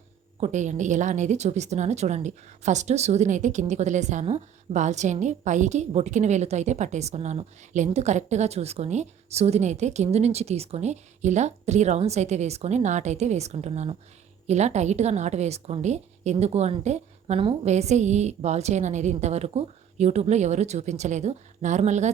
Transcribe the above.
కుట్టేయండి. ఎలా అనేది చూపిస్తున్నాను చూడండి. ఫస్ట్ సూదిని అయితే కిందికి వదిలేసాను. బాల్ చైన్ని పైకి బొటికిన వేలుతో అయితే పట్టేసుకున్నాను. లెంత్ కరెక్ట్గా చూసుకొని సూదిని అయితే కింది నుంచి తీసుకొని ఇలా 3 రౌండ్స్ అయితే వేసుకొని నాట్ అయితే వేసుకుంటున్నాను. ఇలా టైట్గా నాటు వేసుకోండి. ఎందుకు అంటే మనము వేసే ఈ బాల్ చైన్ అనేది ఇంతవరకు యూట్యూబ్లో ఎవరూ చూపించలేదు. నార్మల్గా.